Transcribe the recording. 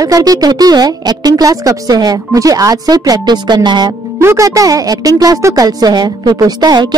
करके कहती है, एक्टिंग क्लास कब से है, मुझे आज से प्रैक्टिस करना है। लू कहता है, एक्टिंग क्लास तो कल से है। फिर पूछता है, क्या